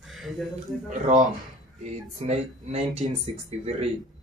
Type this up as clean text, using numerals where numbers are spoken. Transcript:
Wrong. It's 1963.